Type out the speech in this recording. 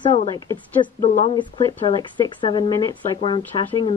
So like it's just the longest clips are like 6-7 minutes, like where I'm chatting, and